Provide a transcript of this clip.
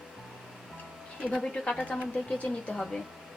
এভাবে একটু কাঁটা চামচ দিয়ে কেচে নিতে হবে।